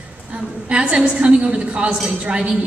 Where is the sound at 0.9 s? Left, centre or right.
Centre.